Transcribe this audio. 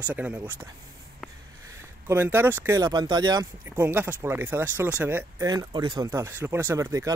Cosa que no me gusta. Comentaros que la pantalla con gafas polarizadas solo se ve en horizontal. Si lo pones en vertical,